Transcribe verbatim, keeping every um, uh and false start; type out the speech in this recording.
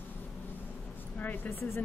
All right, this is an